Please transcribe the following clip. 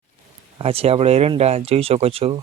આ છે આપણે એરંડા, જોઈ શકો છો.